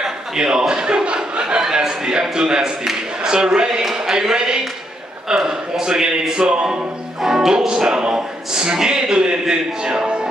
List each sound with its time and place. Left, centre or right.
0.0 s a man's voice: centre